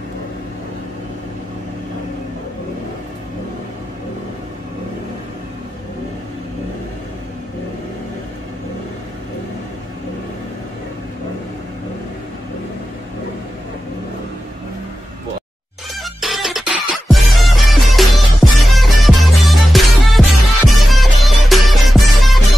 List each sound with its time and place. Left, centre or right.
16.0 s music: centre